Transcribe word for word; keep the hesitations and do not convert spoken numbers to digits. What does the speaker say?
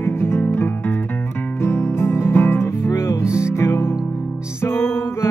Of real skill. So glad.